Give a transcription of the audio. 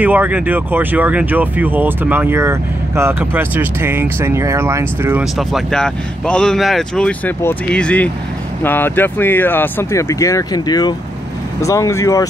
You are going to do, of course, you are going to drill a few holes to mount your compressors, tanks, and your airlines through and stuff like that. But other than that, it's really simple. It's easy. Definitely something a beginner can do, as long as you are